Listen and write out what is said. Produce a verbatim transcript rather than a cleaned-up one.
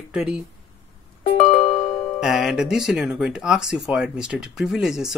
Directory, and this will you know going to ask you for administrative privileges. So